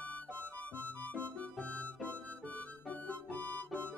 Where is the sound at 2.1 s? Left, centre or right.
Left.